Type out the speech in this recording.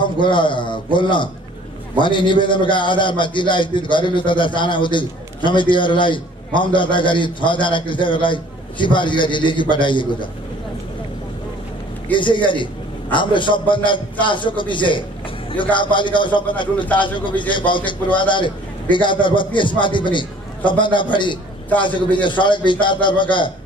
खोल्न भनी निवेदनका आधारमा जिल्ला स्थित घरेलु तथा साना उद्योग समितिहरूलाई फर्म दर्ता गरी 6 जना कृषकहरूलाई सिफारिस गरी लेखी पठाइएको छ। यसै गरी हाम्रो सबभन्दा चासोको विषय, यो गाउँपालिकाको सबभन्दा ठुलो चासोको विषय भौतिक पूर्वाधार विकासतर्फ, त्यसमाथि पनि सबभन्दा बढी चासोको विषय सडक विस्तारतर्फका।